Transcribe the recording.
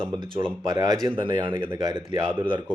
സംബന്ധിച്ചോളം പരാജയം തന്നെയാണ് എന്ന കാര്യത്തിൽ യാതൊരു തർക്കവും.